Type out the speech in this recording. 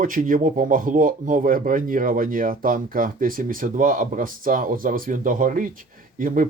Очень ему помогло новое бронирование танка Т-72 образца. От зараз він догорить, і ми.